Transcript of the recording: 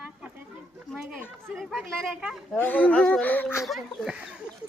मैं गई। सिर्फ पगला रे का?